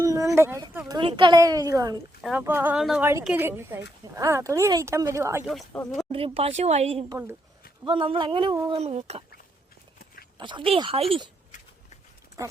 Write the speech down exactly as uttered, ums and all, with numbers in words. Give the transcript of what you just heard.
തുണിക്കടയിൽ വരുവാണ്. അപ്പോൾ അതുകൊണ്ട് വഴിക്കൊരു ആ തുണി കഴിക്കാൻ വരുവാ. അയ്യോ, ഒരു പശു വഴി നിൽപ്പുണ്ട്. അപ്പോൾ നമ്മൾ എങ്ങനെ പോകുമെന്ന് നോക്കാം. പശുക്കുട്ടി, ഹൈ.